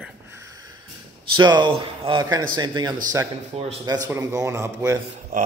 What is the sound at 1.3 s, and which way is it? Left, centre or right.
Speech, right.